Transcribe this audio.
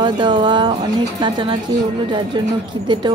দাওয়া, অনেক নাচানাচি হলো, যার জন্য খিদেটাও।